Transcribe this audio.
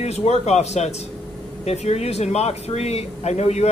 Use work offsets. If you're using Mach3, I know you